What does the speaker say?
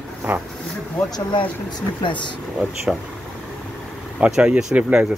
हाँ, ये बहुत चल रहा है आजकल स्लीवलेस। अच्छा, ये स्लीवलेस है।